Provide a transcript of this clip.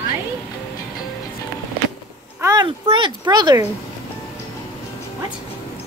I'm Fred's brother. What?